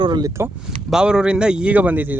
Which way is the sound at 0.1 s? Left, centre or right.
Right.